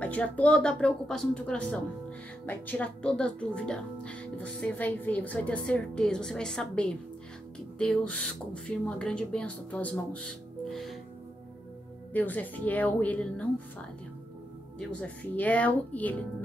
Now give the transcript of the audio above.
Vai tirar toda a preocupação do teu coração. Vai tirar toda a dúvida. E você vai ver, você vai ter certeza, você vai saber que Deus confirma uma grande bênção nas tuas mãos. Deus é fiel e Ele não falha. Deus é fiel e Ele